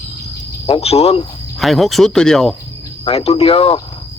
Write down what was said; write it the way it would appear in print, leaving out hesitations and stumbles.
60 ให้ 60 ตัวเดียว ให้ตัวเดียว